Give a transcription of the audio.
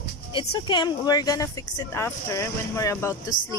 It's okay. We're gonna fix it after when we're about to sleep.